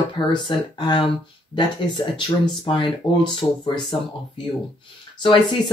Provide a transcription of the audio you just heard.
Person that is a transpiring also for some of you. So I see.